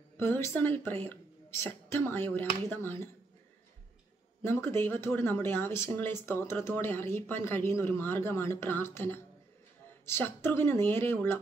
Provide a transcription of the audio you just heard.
Personal prayer ശക്തമായ ഒരായുധമാണ്. നമുക്ക് ദൈവത്തോട് നമ്മുടെ ആവശ്യങ്ങളെ സ്തോത്രത്തോടെ അറിയിപ്പാൻ കഴിയുന്ന ഒരു മാർഗമാണ് പ്രാർത്ഥന. ശത്രുവിന് നേരെയുള്ള